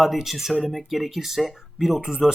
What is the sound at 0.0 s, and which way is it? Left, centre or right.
Speech, centre.